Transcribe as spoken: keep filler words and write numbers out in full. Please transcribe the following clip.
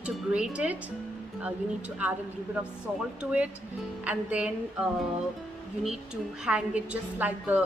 To grate it, uh, you need to add a little bit of salt to it, and then uh, you need to hang it just like the